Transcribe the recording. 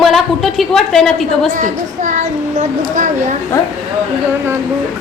मला कुठं ठीक वाटतंय ना तिथं बसते. हा?